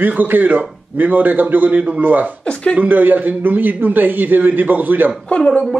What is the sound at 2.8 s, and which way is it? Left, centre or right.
A man's voice, right.